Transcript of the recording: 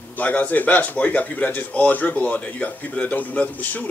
Like I said, basketball, you got people that just all dribble all day. You got people that don't do nothing but shoot.